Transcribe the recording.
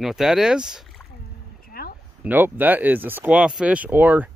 You know what that is? Trout? Nope, that is a squawfish or